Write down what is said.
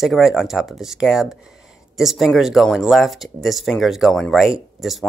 Cigarette on top of a scab. This finger's going left, this finger's going right. This one.